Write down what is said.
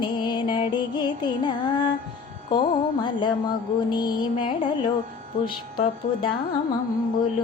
నేనడిగితినా, కోమలమగు నీ మెడలో పుష్పపు దామంబులు.